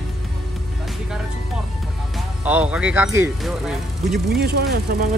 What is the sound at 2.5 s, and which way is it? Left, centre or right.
Speech, centre.